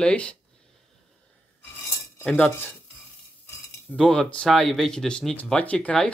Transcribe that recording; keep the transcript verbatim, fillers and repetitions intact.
Vlees. En dat door het zaaien weet je dus niet wat je krijgt.